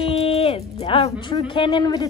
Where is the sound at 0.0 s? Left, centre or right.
Left.